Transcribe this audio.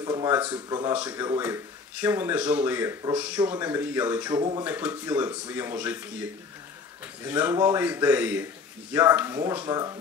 Інформацію про наших героїв, чим вони жили, про що вони мріяли, чого вони хотіли в своєму житті, генерували ідеї, як можна.